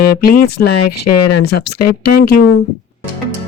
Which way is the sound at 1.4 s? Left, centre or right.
Left.